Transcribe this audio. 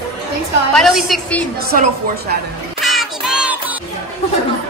Thanks, guys. Finally 16. Subtle foreshadowing. Happy birthday.